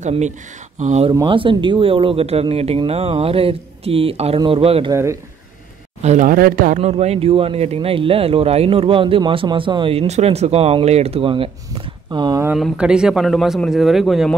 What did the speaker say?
கம்மி. அவர் மாதம் டியூ எவ்வளோ கட்டுறாருன்னு கேட்டிங்கன்னா 6600 ரூபா கட்டுறாரு. அதில் 6600 ரூபாயும் டியூவான்னு கேட்டிங்கன்னா இல்லை, அதில் ஒரு 500 ரூபா வந்து மாதம் மாதம் இன்சூரன்ஸுக்கும் அவங்களே எடுத்துக்குவாங்க. நம்ம கடைசியாக 12 மாதம் முடிஞ்சது வரைக்கும் கொஞ்சம்.